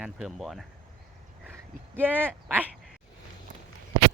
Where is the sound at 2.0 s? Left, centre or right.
Centre.